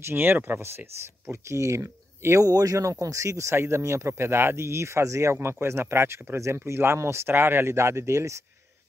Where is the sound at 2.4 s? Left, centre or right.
Right.